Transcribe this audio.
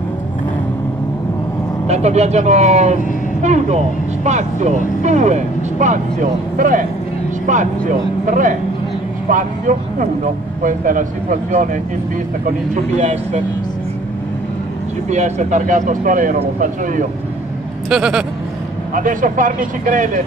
Intanto viaggiano 1, spazio, 2, spazio, 3, spazio, 3, spazio, 1. Questa è la situazione in pista con il GPS. GPS targato Storero, lo faccio io. Adesso Farmi ci crede.